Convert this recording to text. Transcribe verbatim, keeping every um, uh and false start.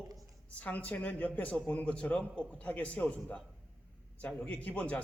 상체는 옆에서 보는 것처럼 꼿꼿하게 세워준다. 자, 여기 기본 자세.